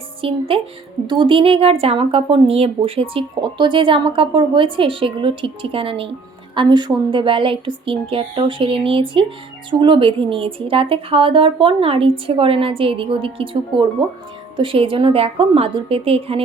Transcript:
নিশ্চিন্তে দুদিনেকার জামা কাপড় নিয়ে বসেছি, কত যে জামা কাপড় হয়েছে সেগুলো ঠিক ঠিকানা নেই। আমি সন্ধেবেলা একটু স্কিন কেয়ারটাও সেরে নিয়েছি, চুলও বেঁধে নিয়েছি। রাতে খাওয়া দাওয়ার পর না আর ইচ্ছে করে না যে এদিক ওদিক কিছু করব। তো সেই জন্য দেখো মাদুর পেতে এখানে।